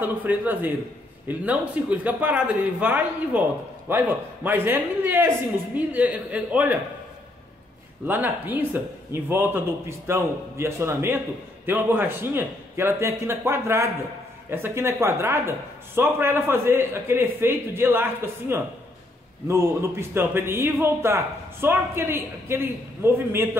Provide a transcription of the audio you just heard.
No freio traseiro. Ele não circula, ele fica parado, ele vai e volta, vai e volta. Mas é milésimos, olha, lá na pinça, em volta do pistão de acionamento, tem uma borrachinha que ela tem aqui na quadrada. Essa aqui na quadrada, só para ela fazer aquele efeito de elástico assim, ó, no pistão, para ele ir e voltar. Só aquele movimento.